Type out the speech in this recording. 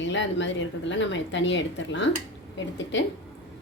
இல்லைங்களா, அந்த மாதிரி இருக்கிறதெல்லாம் நம்ம தனியாக எடுத்துடலாம். எடுத்துட்டு